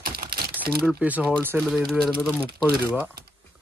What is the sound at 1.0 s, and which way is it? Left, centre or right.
Speech, right.